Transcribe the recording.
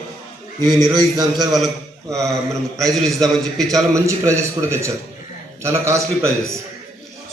ఇవి నిర్వహిద్దాం సార్, వాళ్ళకు మనం ప్రైజులు ఇద్దామని చెప్పి చాలా మంచి ప్రైజెస్ కూడా తెచ్చారు, చాలా కాస్ట్లీ ప్రైజెస్.